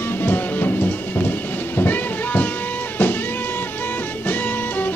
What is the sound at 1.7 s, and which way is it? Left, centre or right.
Music, left.